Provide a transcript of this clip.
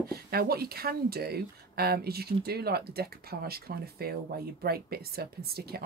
Now what you can do is you can do like the decoupage kind of feel where you break bits up and stick it